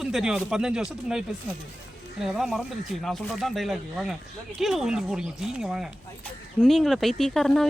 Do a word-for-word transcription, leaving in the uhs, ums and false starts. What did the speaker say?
தெரியும், அது பதினஞ்சு வருஷத்துக்கு முன்னாடி பேசினது. எனக்கு அதெல்லாம் மறந்துடுச்சு. நான் சொல்கிறது தான் டைலாக். வாங்க, கீழே விழுந்து போறீங்க ஜி, இங்க வாங்க. நீங்களை பைத்தியக்காரனாவே.